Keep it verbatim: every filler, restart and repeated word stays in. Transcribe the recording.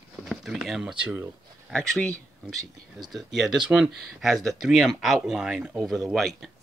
three M material. Actually, let me see. Is the, yeah, this one has the three M outline over the white.